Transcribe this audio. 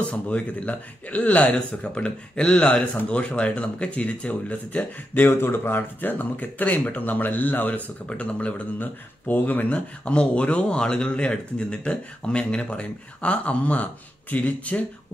സംഭവിക്കത്തില്ല, എല്ലാവരും സുഖപ്പെടും, എല്ലാവരും സന്തോഷമായിട്ട് നമുക്ക് ചിരിച്ച് ഉല്ലസിച്ച് ദൈവത്തോട് പ്രാർത്ഥിച്ച് നമുക്ക് എത്രയും പെട്ടെന്ന് നമ്മളെല്ലാവരും സുഖപ്പെട്ട് നമ്മളിവിടെ നിന്ന് പോകുമെന്ന് അമ്മ ഓരോ ആളുകളുടെ അടുത്തും ചെന്നിട്ട് അമ്മ അങ്ങനെ പറയും. ആ അമ്മ ചിരിച്ച്